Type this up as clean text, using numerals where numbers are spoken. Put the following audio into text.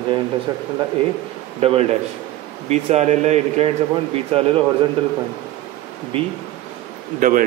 इंटरसेक्शनला A double dash. बीचा आलेला आहे इन्क्लाइंडचा पॉईंट, बीचा आलेला horizontal point, B double.